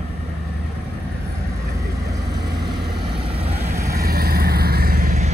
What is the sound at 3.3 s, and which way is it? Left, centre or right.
Vehicle, centre.